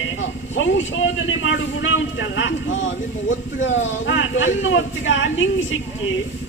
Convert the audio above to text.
ಸಂಶೋಧನೆ ಮಾಡು ಗುಣ ಉಂಟಲ್ಲ. ನಿಮ್ಮ ಒತ್ತುಗ. ನನ್ನ ಒತ್ತಿಗ ನಿಂಗ್ ಸಿಕ್ಕಿ.